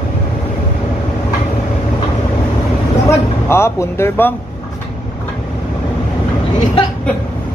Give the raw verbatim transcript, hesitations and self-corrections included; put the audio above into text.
Ah, Punder bang.